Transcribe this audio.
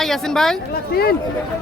ইয়াসিন ভাই?